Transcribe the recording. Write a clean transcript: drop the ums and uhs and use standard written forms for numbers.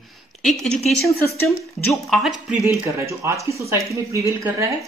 एक education system जो आज प्रिवेल कर रहा है, जो आज की सोसाइटी में प्रिवेल कर रहा है।